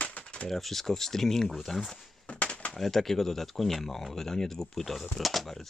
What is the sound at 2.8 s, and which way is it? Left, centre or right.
Speech, centre.